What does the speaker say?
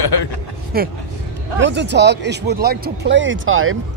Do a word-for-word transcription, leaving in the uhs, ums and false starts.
Guten Tag, ich would like to play time.